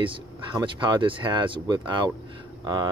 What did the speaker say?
How much power this has without